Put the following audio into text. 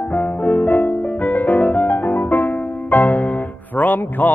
From